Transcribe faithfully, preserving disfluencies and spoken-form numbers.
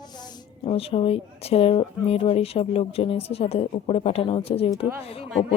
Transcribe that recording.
এবার সবাই ছেলের মেয়ের বাড়ির সব লোকজন এসে সাথে উপরে পাঠানো হচ্ছে, যেহেতু ওপরে।